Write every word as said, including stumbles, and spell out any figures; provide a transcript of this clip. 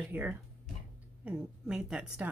Here and made that stop.